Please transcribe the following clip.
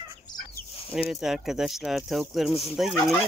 Evet arkadaşlar, tavuklarımızın da yemini